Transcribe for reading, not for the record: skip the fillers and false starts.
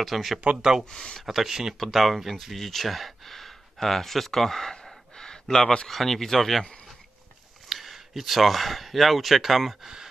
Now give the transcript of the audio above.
To bym się poddał, a tak się nie poddałem, więc widzicie, wszystko dla was, kochani widzowie. I co? Ja uciekam.